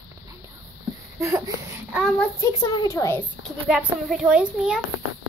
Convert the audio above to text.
Let's take some of her toys. Can you grab some of her toys, Mia?